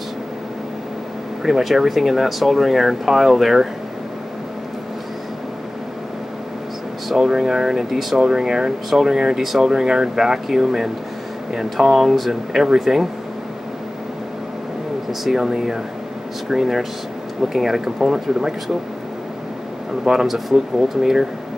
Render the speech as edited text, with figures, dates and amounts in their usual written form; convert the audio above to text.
Pretty much everything in that soldering iron pile there. Soldering iron and desoldering iron, soldering iron, desoldering iron, vacuum, and tongs and everything. You can see on the screen there, just looking at a component through the microscope. On the bottom's a Fluke voltmeter.